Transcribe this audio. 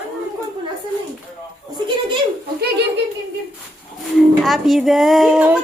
Ano ko, punasan na eh. O, sige na, game. Okay, game, game, game, game. Happy birthday.